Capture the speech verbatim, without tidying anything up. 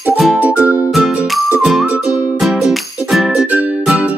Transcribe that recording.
(no speech)